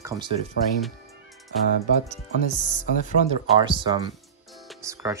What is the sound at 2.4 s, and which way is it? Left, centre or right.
Speech, left.